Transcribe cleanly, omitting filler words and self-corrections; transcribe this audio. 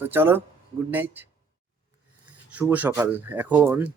তো চলো, good night, শুভ সকাল। এখন।